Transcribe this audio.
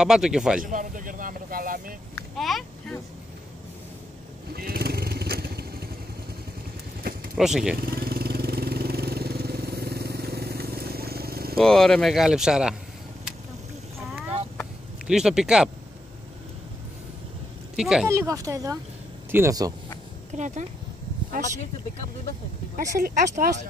Μπαμπά το κεφάλι. Πάμε το γυρνάμε το καλάμι. Πρόσεχε. Ωρε μεγάλη ψαρά. Κλείς το pick-up. Τι κάνεις; Κράτα λίγο αυτό εδώ. Τι είναι αυτό; Κράτα. Άμα κλείνεις το pick-up δεν παθαίνει τίποτα. Άστο, άστο.